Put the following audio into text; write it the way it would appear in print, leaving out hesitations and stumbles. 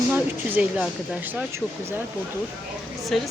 Bunlar 350 arkadaşlar. Çok güzel bodur. Sarı.